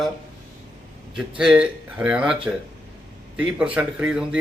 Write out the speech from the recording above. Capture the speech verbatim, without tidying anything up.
جتھے ہریانہ چ تیہہ پرسنٹ خرید ہوندی۔